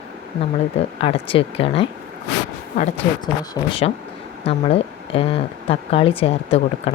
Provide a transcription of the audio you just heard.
നമ്മളിത് അടച്ച് വെക്കുകയാണേ. അടച്ച് വെച്ചതിന് ശേഷം നമ്മൾ തക്കാളി ചേർത്ത് കൊടുക്കണം.